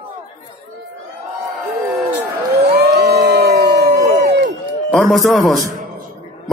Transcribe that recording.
Armas rahvas!